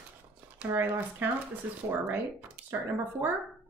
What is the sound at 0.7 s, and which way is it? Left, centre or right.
Speech, right.